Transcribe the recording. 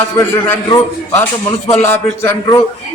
Hospital centre, పాత municipal office centre.